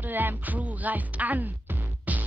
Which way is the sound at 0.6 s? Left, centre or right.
Right.